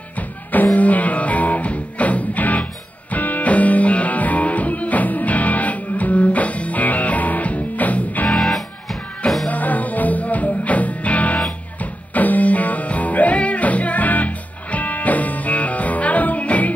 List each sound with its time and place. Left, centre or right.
0.7 s music: left
8.4 s music: centre
9.5 s music: left